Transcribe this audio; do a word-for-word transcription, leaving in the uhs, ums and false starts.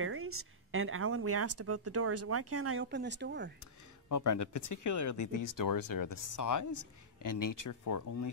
Ferries. And Alan, we asked about the doors. Why can't I open this door? Well, Brenda, particularly these doors are the size and nature for only